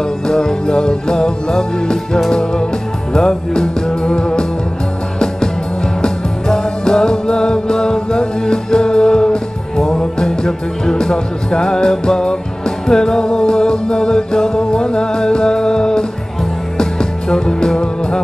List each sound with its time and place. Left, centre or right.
0.3 s music: centre
3.1 s music: centre
6.0 s music: centre